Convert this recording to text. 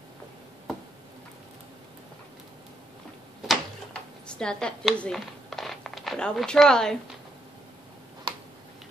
It's not that fizzy, but I will try.